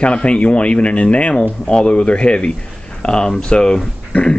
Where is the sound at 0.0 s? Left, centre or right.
Left.